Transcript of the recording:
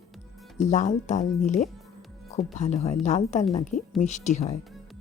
লাল তাল নিলে খুব ভালো হয়, লাল তাল নাকি মিষ্টি হয়।